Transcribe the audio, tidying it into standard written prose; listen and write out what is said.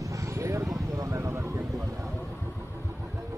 വേറെ കുറച്ച് പേരുണ്ടായിരുന്നു, അത് അടിക്കാൻ വേണ്ടി വന്നതാണ്.